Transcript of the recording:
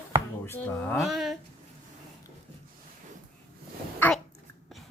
이거 멋있다.